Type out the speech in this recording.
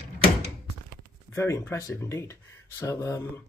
Very impressive indeed. So.